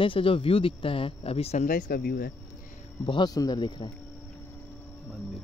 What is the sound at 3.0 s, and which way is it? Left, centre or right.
Speech, left.